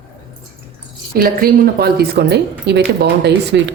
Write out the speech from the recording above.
ఇలా క్రీమ్ ఉన్న పాలు తీసుకోండి, ఇవైతే బాగుంటాయి స్వీట్.